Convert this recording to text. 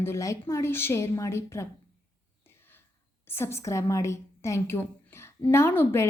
ಒಂದು ಲೈಕ್ ಮಾಡಿ, ಶೇರ್ ಮಾಡಿ, ಸಬ್ಸ್ಕ್ರೈಬ್ ಮಾಡಿ. Thank you. ನಾನು.